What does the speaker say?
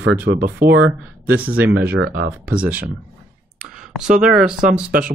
Referred to it before, this is a measure of position. So there are some special